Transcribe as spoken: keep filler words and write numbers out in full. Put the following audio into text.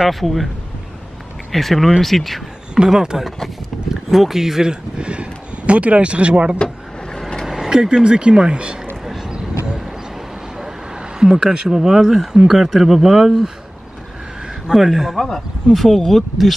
À fuga. É sempre no mesmo sítio. Bem, malta, vou aqui ver. Vou tirar este resguardo. O que é que temos aqui mais? Uma caixa babada, um cárter babado. Olha, um fogo roto deste.